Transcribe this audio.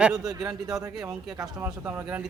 Guarantee দেওয়া থাকে এবং কি কাস্টমারের সাথে আমরা গ্যারান্টি।